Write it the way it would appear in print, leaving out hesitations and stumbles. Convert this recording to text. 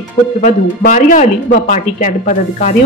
पुत्र वधू मारिया अली व पार्टी के अन्य पदाधिकारियों।